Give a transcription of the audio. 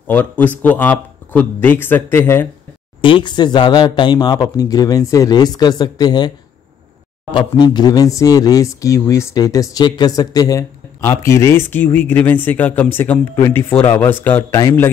और उसको आप खुद देख सकते हैं। एक से ज़्यादा टाइम आप अपनी ग्रीवेंस रेस कर सकते हैं। आप अपनी ग्रीवेंस रेस की हुई स्टेटस चेक कर सकते हैं। आपकी रेस की हुई ग्रीवेंस का कम से कम 24 आवर्स का टाइम।